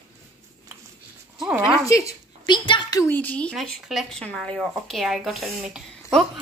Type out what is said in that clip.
Oh, wow. And that's it. Beat that, Luigi. Nice collection, Mario. Okay, I got to admit. Oh,